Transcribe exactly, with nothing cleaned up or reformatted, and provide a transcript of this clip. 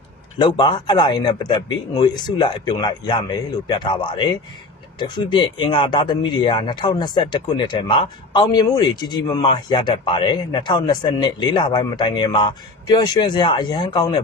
လုပ်ပါ။အဲ့ဒါရင်းနဲ့ပတ်သက်ပြီးငွေအစုလိုက်အပြုံလိုက်ရမယ်လို့ပြထားပါတယ်။တခုဖြင့်အင်္ဂါသားသမီးတွေကနှစ်ထောင့်နှစ်ဆယ့်တစ်ခုနှစ်ထဲမှာအောင်မြင်မှုတွေကြီးကြီးမားမားရတတ်ပါတယ်။နှစ်ထောင့်နှစ်ဆယ့်နှစ်လေးလပိုင်းမတိုင်ခင်မှာပျော်ရွှင်စရာအရန်ကောင်းတဲ့